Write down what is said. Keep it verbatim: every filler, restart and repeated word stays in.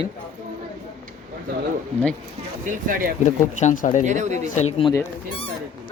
नाही, इकडे खूप छान साड्या आहेत सिल्कमध्ये आहेत.